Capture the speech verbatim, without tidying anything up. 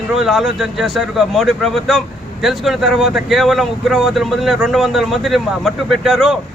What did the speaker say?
రోజులు ఆలోచన చేశారు మోడీ ప్రభుత్వం. తెలుసుకున్న తర్వాత కేవలం ఉగ్రవాదుల మందిని రెండు వందల మందిని మట్టు పెట్టారు.